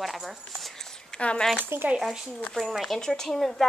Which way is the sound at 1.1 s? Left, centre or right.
Left.